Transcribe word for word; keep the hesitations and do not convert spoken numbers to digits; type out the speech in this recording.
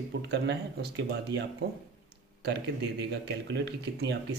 Put करना है। उसके बाद ये आपको करके दे देगा कैलकुलेट कि कितनी आपकी।